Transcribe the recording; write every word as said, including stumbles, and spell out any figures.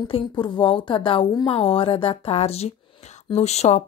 Ontem, por volta da uma hora da tarde, no shopping.